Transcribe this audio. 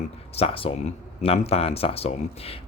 สะสม น้ำตาลสะสม